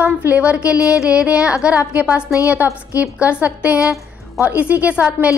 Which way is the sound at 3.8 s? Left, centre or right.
Left.